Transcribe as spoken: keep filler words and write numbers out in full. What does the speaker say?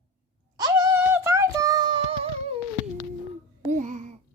Evet, oldu.